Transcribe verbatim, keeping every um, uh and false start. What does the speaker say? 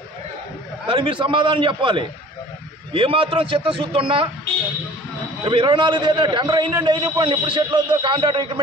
దానికి మీరు సమాధానం చెప్పాలి. ఏమాత్రం చిత్తశుద్ధి ఉన్నా రేపు ఇరవై నాలుగు తేదీన టెండర్ అయిందండి, అయినప్పుడు ఇప్పుడు సెటిల్ అవుతుందో కాంట్రాక్ట్.